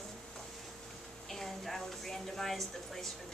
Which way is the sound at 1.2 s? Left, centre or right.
Centre.